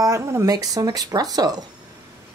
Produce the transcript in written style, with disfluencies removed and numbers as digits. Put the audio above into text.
I'm going to make some espresso.